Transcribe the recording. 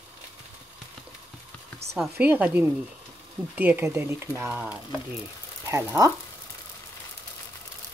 صافي غادي نديها كذلك مع اللي بحالها.